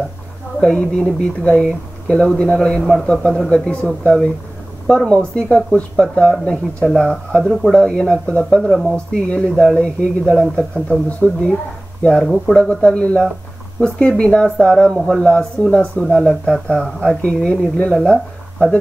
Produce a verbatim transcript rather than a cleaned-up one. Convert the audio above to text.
ಕೈ ದಿನ ಬೀತ್ ಗಯೆ, ಕೆಲವು ದಿನಗಳು ಏನು ಮಾಡ್ತಾವಪ್ಪ ಅಂದ್ರೆ ಗತಿಸಿ ಹೋಗ್ತಾವೆ. ಪರ್ ಮೌಸಿ ಕಾ ಕುಚ್ ಪತಾ ನಹಿ ಚಲಾ. ಆದರೂ ಕೂಡ ಏನಾಗ್ತದಪ್ಪ ಅಂದ್ರೆ ಮೌಸಿ ಎಲ್ಲಿದ್ದಾಳೆ, ಹೇಗಿದ್ದಾಳೆ ಅಂತಕ್ಕಂಥ ಒಂದು ಸುದ್ದಿ ಯಾರಿಗೂ ಕೂಡ ಗೊತ್ತಾಗ್ಲಿಲ್ಲ. ಉಸ್ಕೆ ಬಿನಾ ಸಾರಾ ಮೊಹಲ್ಲಾ ಸೂನಾ ಸೂನಾ ಲಗ್ತಾ ಥಾ. ಆಕೆ ಏನು ಇರ್ಲಿಲ್ಲಲ್ಲ, ಅದಕ್ಕೆ.